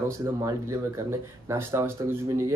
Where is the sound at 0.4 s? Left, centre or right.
Centre.